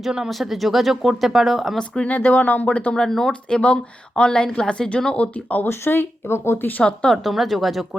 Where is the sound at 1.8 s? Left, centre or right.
Centre.